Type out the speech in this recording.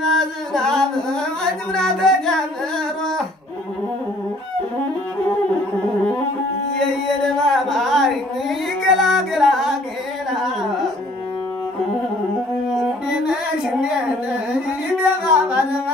ዝናብ ጅብና ተጨምሮ የየደማማይ ገላ ገላ ገላ እንዴት ነሽ እንዴት ነሽ ደማማ።